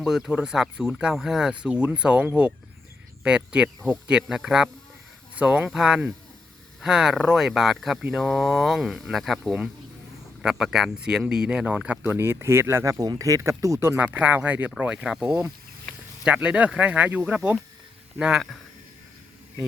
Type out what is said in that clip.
เบอร์โทรศัพท์ 0950268767 นะครับ 2,500 บาทครับพี่น้องนะครับผม รับประกันเสียงดีแน่นอนครับตัวนี้ test แล้วครับผม test กับตู้ต้นมะพร้าวให้เรียบร้อยครับผม จัดเลยเด้อใครหาอยู่ครับผม นะ